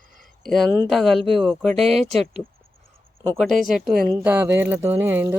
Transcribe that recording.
ఇదంతా కలిపి ఒకటే చెట్టు, ఒకటే చెట్టు ఎంత వేర్లతోనే అయిందో.